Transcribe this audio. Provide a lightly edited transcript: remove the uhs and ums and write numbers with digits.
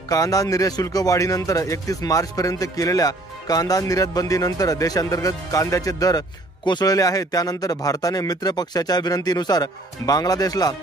कांदा निर्यात शुल्क वाढीनंतर 31 मार्चपर्यंत केलेल्या कांदा निर्यात बंदीनंतर देशांतर्गत कांद्याचे दर कोसळले आहेत. त्यानंतर भारताने मित्र पक्षाच्या विनंतीनुसार बांगलादेशला.